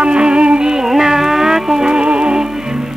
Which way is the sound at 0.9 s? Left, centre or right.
Centre.